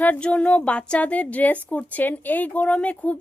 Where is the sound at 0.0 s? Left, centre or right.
Centre.